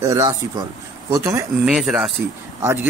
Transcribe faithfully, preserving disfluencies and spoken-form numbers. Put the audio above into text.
রাশিফল। প্রথমে মেষ রাশি। আজকে।